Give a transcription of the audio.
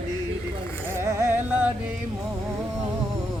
খেলা রে মন।